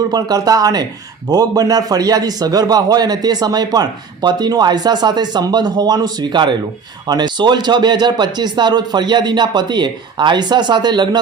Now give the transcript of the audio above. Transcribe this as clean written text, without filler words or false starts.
પણ કરતા અને ભોગ બનનાર ફરિયાદી સગર્ભા હોય અને તે સમયે પણ પતિનું આયશા સાથે સંબંધ હોવાનું સ્વીકારેલું અને 16/6/2025ના રોજ ફરિયાદીના પતિએ આયશા સાથે લગ્ન.